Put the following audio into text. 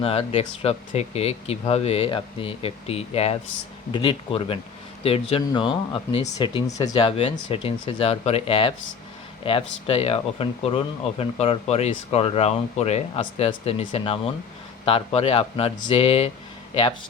আপনার ডেস্কটপ থেকে কিভাবে আপনি একটি অ্যাপস ডিলিট করবেন। তো এর জন্য আপনি সেটিংসে যাবেন। সেটিংসে যাওয়ার পরে অ্যাপসটা ওপেন করুন। ওপেন করার পরে স্ক্রল ডাউন করে আস্তে আস্তে নিচে নামুন। তারপরে আপনার যে অ্যাপস।